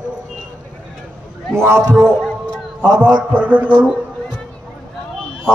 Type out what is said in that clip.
मूं आपरो आभार प्रकट करूं।